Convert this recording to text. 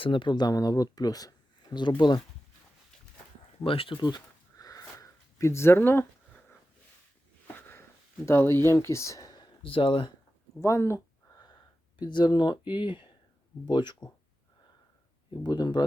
Це не проблема, наоборот, плюс. Зробили, бачите, тут під зерно. Дали ємкість, взяли ванну під зерно і бочку. І будемо брати.